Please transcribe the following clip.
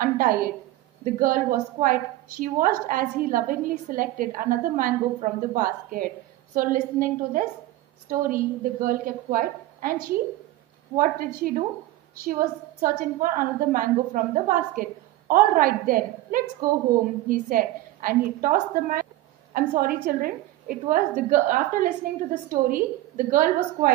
Untie it. The girl was quiet. She watched as he lovingly selected another mango from the basket. So listening to this story, the girl kept quiet and she, what did she do? She was searching for another mango from the basket. All right then, let's go home, he said, and he tossed the mango. I'm sorry, children. It was the girl. After listening to the story, the girl was quiet.